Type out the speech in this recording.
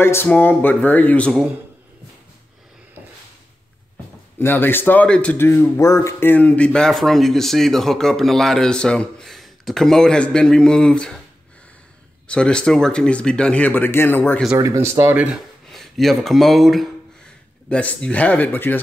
Quite small, but very usable. Now they started to do work in the bathroom. You can see the hookup and the ladders. So the commode has been removed. So there's still work that needs to be done here. But again, the work has already been started. You have a commode. You have it, but you just